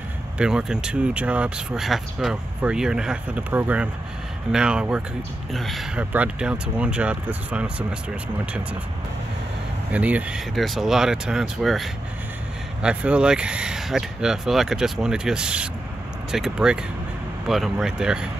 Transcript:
Been working two jobs for a year and a half in the program, and now I brought it down to one job because the final semester is more intensive. And there's a lot of times where I feel like I just want to just take a break, but I'm right there.